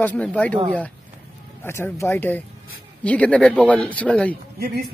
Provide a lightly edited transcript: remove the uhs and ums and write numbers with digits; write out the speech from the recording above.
में वाइट हो गया है। अच्छा वाइट है। ये कितने वेट पे होगा शिवराज भाई? ये 20।